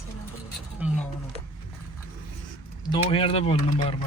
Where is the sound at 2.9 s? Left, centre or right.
Centre.